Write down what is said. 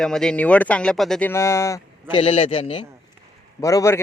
त्यामध्ये निवड चांगल्या पद्धतीनं केलेलं आहे त्यांनी, बरोबर.